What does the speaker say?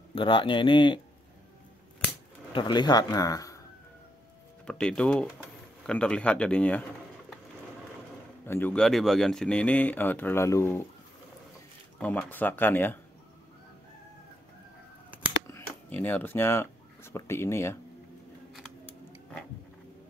Geraknya ini terlihat. Nah, seperti itu kan terlihat jadinya ya. Dan juga di bagian sini ini terlalu memaksakan ya. Ini harusnya seperti ini ya.